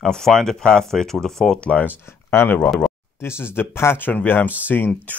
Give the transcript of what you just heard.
and find a pathway through the fault lines and erupt. This is the pattern we have seen.